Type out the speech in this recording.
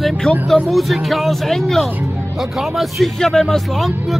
Dem kommt der Musiker aus England. Da kann man sicher, wenn man es lang genug